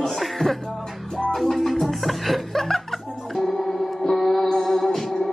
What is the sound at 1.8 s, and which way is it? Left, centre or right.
Speech, centre.